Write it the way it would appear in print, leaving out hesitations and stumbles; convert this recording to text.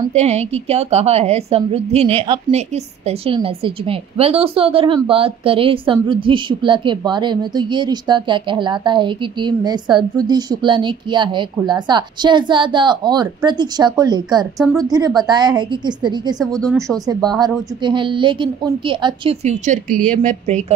जानते हैं कि क्या कहा है समृद्धि ने अपने इस स्पेशल मैसेज में। वेल दोस्तों, अगर हम बात करें समृद्धि शुक्ला के बारे में तो ये रिश्ता क्या कहलाता है कि टीम में समृद्धि शुक्ला ने किया है खुलासा शहजादा और प्रतीक्षा को लेकर। समृद्धि ने बताया है कि किस तरीके से वो दोनों शो से बाहर हो चुके हैं, लेकिन उनके अच्छे फ्यूचर के लिए मैं प्रे।